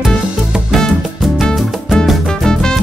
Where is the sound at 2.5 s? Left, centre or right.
Centre.